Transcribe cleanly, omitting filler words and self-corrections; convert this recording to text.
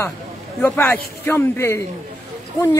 Yo pa janm peye nou. Kounye.